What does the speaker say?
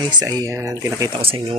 Guys, ayan, pinakita ko sa inyo.